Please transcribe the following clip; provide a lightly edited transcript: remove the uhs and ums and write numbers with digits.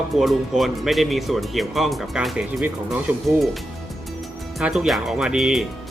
อบครัวลุงพลไม่ได้มีส่วนเกี่ยวข้องกับการเสียชีวิตของน้องชมพู่ ถ้าทุกอย่างออกมาดี